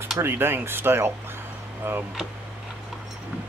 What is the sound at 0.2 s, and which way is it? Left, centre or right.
Speech, right.